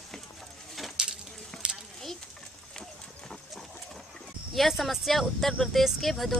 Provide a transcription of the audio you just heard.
यह समस्या उत्तर प्रदेश के भदोही।